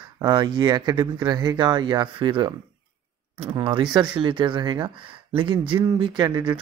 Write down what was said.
ये एकेडमिक रहेगा या फिर रिसर्च रिलेटेड रहेगा। लेकिन जिन भी कैंडिडेट।